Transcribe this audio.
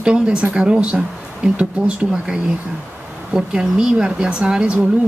De sacarosa en tu póstuma calleja, porque almíbar de azahares volubles.